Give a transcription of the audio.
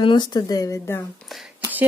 99, да. Ще.